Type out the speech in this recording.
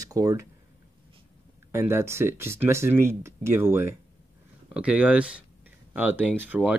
Discord, and that's it. Just message me giveaway. Okay, guys. Thanks for watching.